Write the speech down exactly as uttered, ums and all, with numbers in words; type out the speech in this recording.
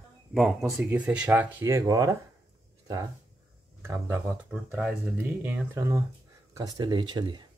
Bom, consegui fechar aqui agora, tá? O cabo dá a volta por trás ali e entra no castelete ali.